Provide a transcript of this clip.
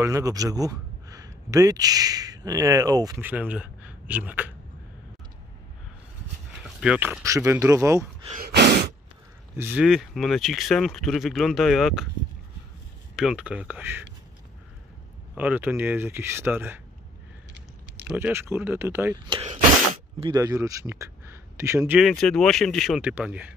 Dolnego brzegu być... Nie, ołów, myślałem, że Rzymek. Piotr przywędrował z moneciksem, który wygląda jak piątka jakaś. Ale to nie jest jakieś stare. Chociaż kurde tutaj widać rocznik. 1980, panie.